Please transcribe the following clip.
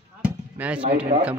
Match between.